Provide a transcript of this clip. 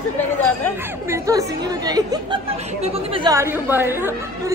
मैंने जाना है, मेरी तो हंसी नहीं रुकेगी। मैं कहूँगी मैं जा रही हूँ बाहर।